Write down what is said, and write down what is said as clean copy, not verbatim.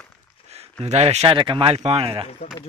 نو دا د شاه د کمال پاڼه ده.